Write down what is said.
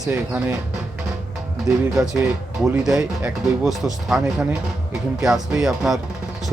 এখানে দেবীর কাছে বলি দেয়, এক দৈবস্থ স্থান এখানে। এখানকে আসলেই আপনার।